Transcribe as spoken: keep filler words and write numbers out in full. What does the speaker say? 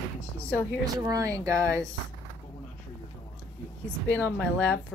So here's Orion, guys. He's been on my lap for